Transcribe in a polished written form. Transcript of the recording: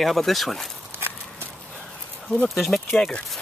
How about this one? Oh look, there's Mick Jagger.